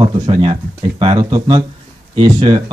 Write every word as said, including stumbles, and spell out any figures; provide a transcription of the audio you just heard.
Hatos anyát egy párotoknak, és.